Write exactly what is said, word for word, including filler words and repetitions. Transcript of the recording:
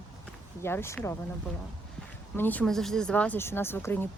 Я розчарована була. Мені чомусь завжди здавалося, що у нас в Україні.